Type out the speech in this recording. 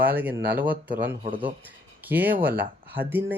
ಬಾಲಿಗೆ 40 run ಹೊಡೆದು ಕೇವಲ 15.